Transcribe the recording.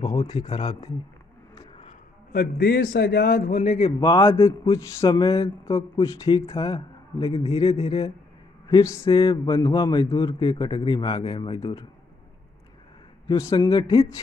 बहुत ही ख़राब थी। और देश आज़ाद होने के बाद कुछ समय तो कुछ ठीक था, लेकिन धीरे धीरे फिर से बंधुआ मजदूर के कैटेगरी में आ गए मजदूर। जो संगठित।